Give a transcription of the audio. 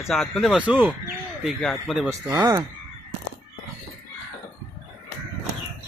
अच्छा, आतमध्ये बसू? ठीक आहे, आतमध्ये बसतो. हां.